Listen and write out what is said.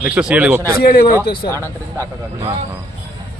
Next ಸಿಹಳಿಗೆ ಹೋಗ್ತೀರಾ? ಸಿಹಳಿಗೆ ಹೋಗ್ತೀವಿ sir. ಕಾರಣಾಂತರದಿಂದ ಹಾಕೋಕ್ಕಾಗಲ್ಲ. ಹಾಂ ಹಾಂ.